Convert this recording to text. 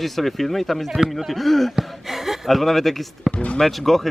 Sobie filmy i tam jest 2 minuty. Albo nawet jak jest mecz Gochy.